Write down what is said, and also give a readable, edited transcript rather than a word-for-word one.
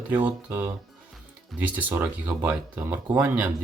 Patriot, 240 ГБ маркування.